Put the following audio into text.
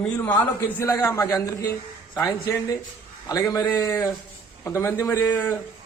మీరు మాలో కలిసేలాగా మాకు అందరికీ సాయం చేయండి. అలాగే మరి కొంతమంది మరి.